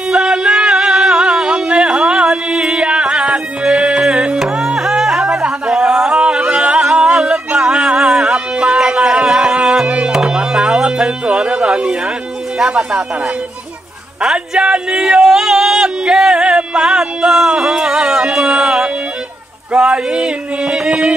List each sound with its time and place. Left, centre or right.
0.1 s music: centre
5.7 s singing: centre
7.2 s music: centre
9.8 s music: right
10.1 s music: centre
12.5 s a sound: centre
14.2 s speech: centre
15.2 s a sound: centre
19.8 s male singing: centre